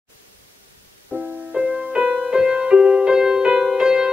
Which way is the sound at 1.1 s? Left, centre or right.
Right.